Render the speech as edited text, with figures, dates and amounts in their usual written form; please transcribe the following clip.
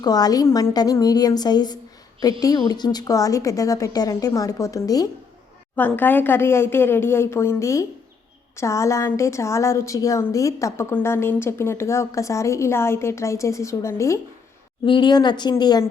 మంటని medium size పెట్టి ఉడికించుకోవాలి. పెద్దగా పెట్టారంటే మాడిపోతుంది. వంకాయ కర్రీ అయితే రెడీ అయిపోయింది. చాలా అంటే చాలా రుచిగా ఉంది. తప్పకుండా నేను చెప్పినట్టుగా ఒక్కసారి ఇలా అయితే ట్రై చేసి చూడండి. వీడియో నచ్చింది అంటే.